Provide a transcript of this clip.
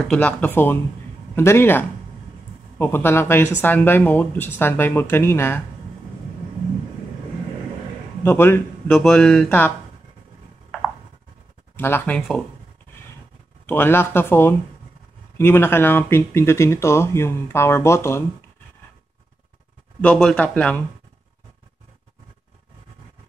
To lock the phone, madali lang. Pupunta lang kayo sa standby mode, sa standby mode kanina. Double tap, nalock na yung phone. To unlock the phone, hindi mo na kailangan pindutin ito, yung power button. Double tap lang.